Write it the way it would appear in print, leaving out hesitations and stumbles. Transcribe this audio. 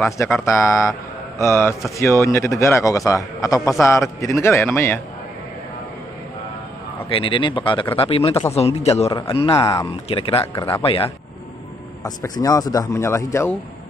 Transjakarta Stasiun Jatinegara kalau nggak salah, atau Pasar Jatinegara ya namanya ya. Oke, ini dia nih bakal ada kereta api melintas langsung di jalur 6. Kira-kira kereta apa ya? Aspek sinyal sudah menyala hijau.